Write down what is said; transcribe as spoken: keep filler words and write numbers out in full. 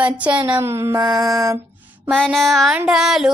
వచ్చనమ్మా. మన ఆండాలు.